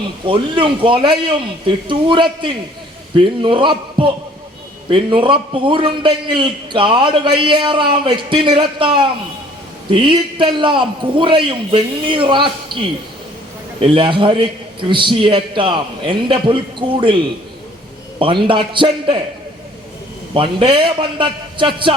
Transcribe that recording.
കൊല്ലും കൊലയും തിട്ടൂരത്തിൻ പിന്നുറപ്പൂരുണ്ടെങ്കിൽ കാട് കയ്യേറാം, വെട്ടിനിരത്താം, തീയിട്ടെല്ലാം കൂരയും വെണ്ണീറാക്കി ലഹരി കൃഷിയേറ്റാം. എന്റെ പുൽക്കൂടിൽ പണ്ടച്ഛന്റെ പണ്ടേ പണ്ടച്ച.